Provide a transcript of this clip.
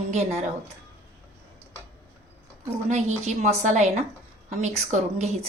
घेणार आहोत. पूर्ण ही जी मसाला आहे ना, हा मिक्स करून घ्यायचा.